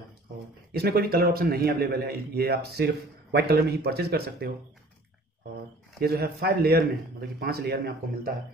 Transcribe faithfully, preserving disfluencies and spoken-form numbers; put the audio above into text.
और इसमें कोई भी कलर ऑप्शन नहीं अवेलेबल है, ये आप सिर्फ वाइट कलर में ही परचेज कर सकते हो। और ये जो है फाइव लेयर में, मतलब कि पाँच लेयर में आपको मिलता है।